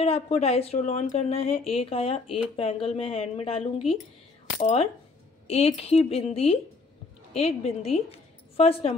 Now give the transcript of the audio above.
फिर आपको dice roll on करना है। एक आया, एक बैंगल मैं हैंड में डालूंगी और एक ही बिंदी, एक बिंदी फर्स्ट नंबर।